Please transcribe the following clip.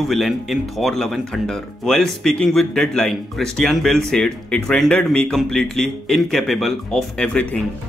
Villain in Thor Love and Thunder. While speaking with Deadline, Christian Bale said, "It rendered me completely incapable of everything."